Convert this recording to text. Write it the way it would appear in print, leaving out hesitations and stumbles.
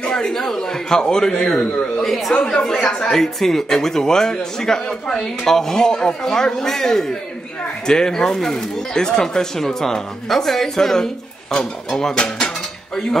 You already know, like. How old are you? 18. And with the what? She got a whole apartment. Dead homie. It's confessional time. Okay. Tell the, oh my bad. Are you?